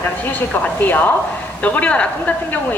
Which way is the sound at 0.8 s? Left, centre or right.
Left.